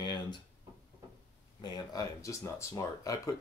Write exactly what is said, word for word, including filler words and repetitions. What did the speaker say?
And man, I am just not smart. I put